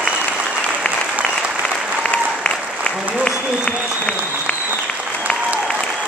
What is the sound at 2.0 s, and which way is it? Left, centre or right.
Applause, left.